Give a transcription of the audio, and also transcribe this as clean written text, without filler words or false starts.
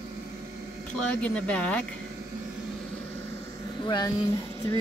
Plug in the back, run through.